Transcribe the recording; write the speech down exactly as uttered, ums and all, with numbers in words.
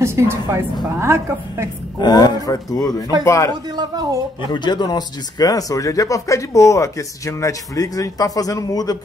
A gente faz faca, faz couro. É, faz tudo. E não para. faz Muda e lava roupa. E no dia do nosso descanso, hoje é dia pra ficar de boa, aqui assistindo Netflix, a gente tá fazendo muda.